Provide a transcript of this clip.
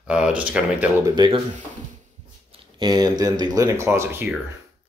Just to kind of make that a little bit bigger. And then the linen closet here.